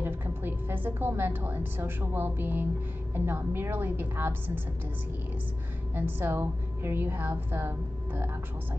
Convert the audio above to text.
Of complete physical, mental, and social well-being, and not merely the absence of disease. And so here you have the actual